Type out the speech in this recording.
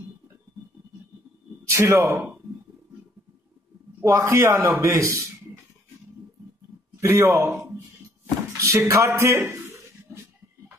ছিল ওয়াকিয়ানবিশ। প্রিয় শিক্ষার্থী।